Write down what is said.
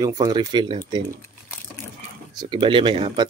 Yung pang-refill natin. So, kibali may apat.